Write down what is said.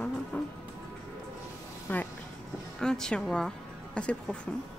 Ouais, un tiroir assez profond.